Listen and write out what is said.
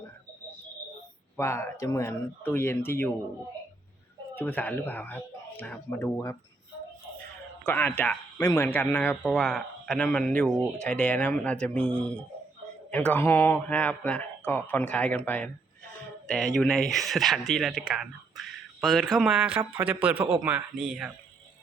ว่าจะเหมือนตู้เย็นที่อยู่ ชุมสารหรือเปล่าครับนะครับ มาดูครับ ก็อาจจะไม่เหมือนกันนะครับ เพราะว่าอันนั้นมันอยู่ชายแดนนะมันอาจจะมี แอลกอฮอล์นะครับนะก็ผ่อนคลายกันไปนะ แต่อยู่ในสถานที่ราชการ เปิดเข้ามาครับ พอจะเปิดพระอบมานี่ครับ